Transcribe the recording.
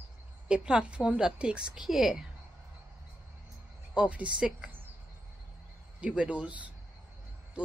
A platform that takes care of the sick, the widows, those